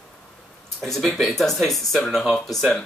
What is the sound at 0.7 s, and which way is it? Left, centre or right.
Speech, centre.